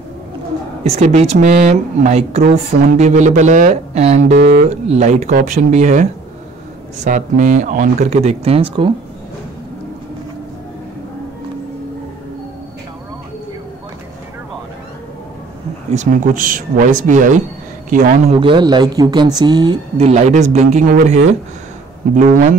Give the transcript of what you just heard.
इसके बीच में माइक्रोफोन भी अवेलेबल है एंड लाइट का ऑप्शन भी है। साथ में ऑन करके देखते हैं इसको। इसमें कुछ वॉइस भी आई कि ऑन हो गया। Like you can see the light is blinking over here, blue one.